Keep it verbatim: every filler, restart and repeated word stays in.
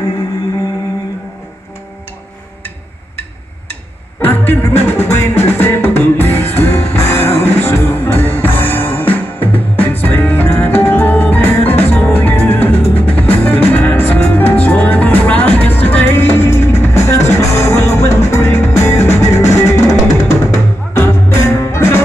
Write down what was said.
I can remember the rain in December, the leaves were brown, tumbling down. In Spain I did love and adore you. The nights filled with joy were out yesterday, and tomorrow will bring you near me. I can recall.